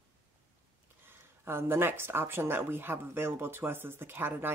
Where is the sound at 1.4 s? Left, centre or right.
Right.